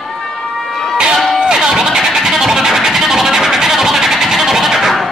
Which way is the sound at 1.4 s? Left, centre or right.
Centre.